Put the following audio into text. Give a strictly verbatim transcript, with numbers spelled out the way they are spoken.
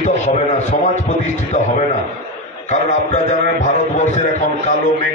হবে না, সমাজ প্রতিষ্ঠিত হবে না। কারণ আপনারা জানেন, ভারতবর্ষের এখন কালো মেঘ।